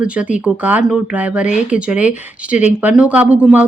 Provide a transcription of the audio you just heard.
જતી ઇકો કારનો ડ્રાઈવરે કે જેણે સ્ટીયરિંગ પરનો કાબુ ગુમાવતા.